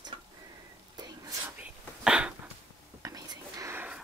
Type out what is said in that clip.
Things will be amazing.